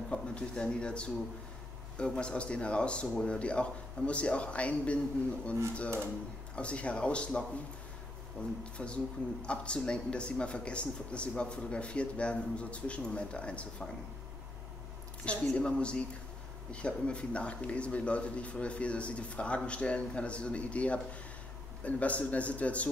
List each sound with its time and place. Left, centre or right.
0.1 s speech: centre
15.2 s speech: centre